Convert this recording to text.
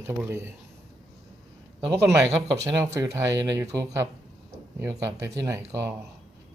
ทบุรี แล้วพบกันใหม่ครับกับ Channel ฟิลไทยใน YouTube ครับ มีโอกาสไปที่ไหนก็